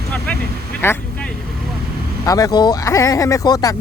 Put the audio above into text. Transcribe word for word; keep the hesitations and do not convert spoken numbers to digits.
ช็อตไหมนี่ ฮะ อยู่ใกล้อยู่กลัว เอาไมโครให้ให้ไมโครตัก